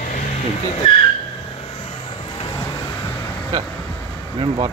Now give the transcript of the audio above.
Sa, мен бар.